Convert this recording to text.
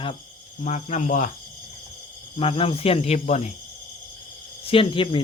ครับ มักนำบ่ มักนำเซียนทิพย์บ่นี่ เซียนทิพย์นี่